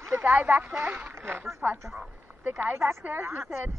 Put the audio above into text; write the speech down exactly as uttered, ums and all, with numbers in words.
The guy back there, here, just pause this. The guy back there, he said.